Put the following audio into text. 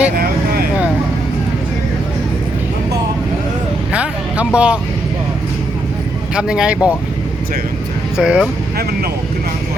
แล้วใช่ อ่า ทำเบาะ ฮะทำเบาะทำยังไงเบาะ เสริม เสริม ให้มันโหนกขึ้นมาข้างบน